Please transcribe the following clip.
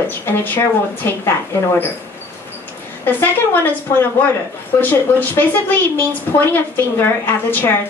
And the chair will take that in order. The second one is point of order, which basically means pointing a finger at the chair.